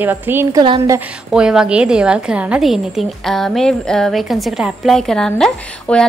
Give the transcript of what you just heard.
ඒවා ක්ලීන් කරන්න, ඔය වගේ දේවල් කරන්න තියෙන්නේ. ඉතින් මේ වේකන්සි එකට ඇප්ලයි කරන්න ඔයා.